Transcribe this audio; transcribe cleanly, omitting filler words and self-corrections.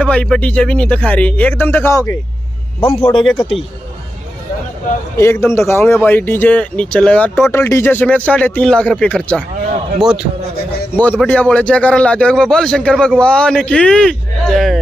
भाई पर डीजे भी नहीं दिखा रहे, एकदम दिखाओगे बम फोड़ोगे कती, एकदम दिखाओगे भाई। डीजे नीचे लगा, टोटल डीजे समेत 3.5 लाख रुपए खर्चा। बहुत बहुत बढ़िया बोले, जयकारा ला दो एक बार, बोल शंकर भगवान की जय।